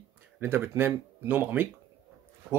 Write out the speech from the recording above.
اللي انت بتنام نوم عميق.